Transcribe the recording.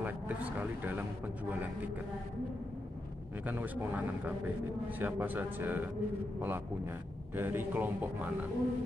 Selektif sekali dalam penjualan tiket. Ini kan wis konangan kabeh, siapa saja pelakunya, dari kelompok mana.